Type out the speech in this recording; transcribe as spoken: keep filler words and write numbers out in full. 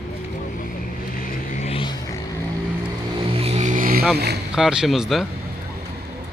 Tam karşımızda.